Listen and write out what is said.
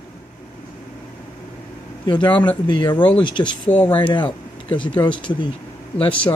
The odometer, the rollers just fall right out because it goes to the left side.